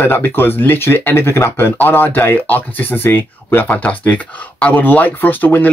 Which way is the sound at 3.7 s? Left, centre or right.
Left.